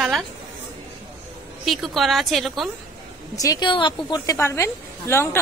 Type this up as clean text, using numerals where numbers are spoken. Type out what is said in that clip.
Colour Piku করা আছে এরকম, যে কেউ আপু পরতে পারবেন। লংটা।